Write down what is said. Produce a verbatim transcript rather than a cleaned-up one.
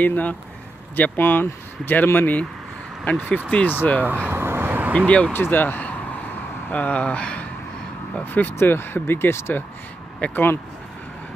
China, Japan, Germany, and fifth is uh, India, which is the uh, fifth biggest econ.